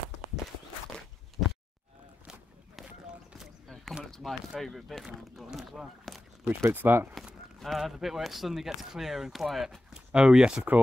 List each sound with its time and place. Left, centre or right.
4.1 s a sound: centre
4.6 s speech: centre
5.0 s speech: centre
6.1 s a sound: centre
6.4 s speech: right
7.6 s speech: centre
10.1 s speech: right